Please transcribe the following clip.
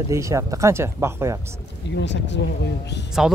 Deyishyapti. Qancha baho qo'yapsiz? 28 baho qo'yapmiz. Savdo.